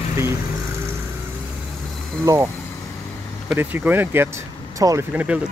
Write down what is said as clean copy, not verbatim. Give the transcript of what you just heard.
The law. But if you're going to get tall, if you're going to build a